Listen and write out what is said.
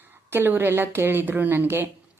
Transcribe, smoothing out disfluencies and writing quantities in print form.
ಕೆಲವರೆಲ್ಲ ಕೇಳಿದರು ನನಗೆ.